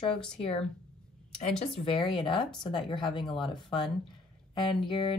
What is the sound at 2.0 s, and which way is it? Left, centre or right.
Speech, centre.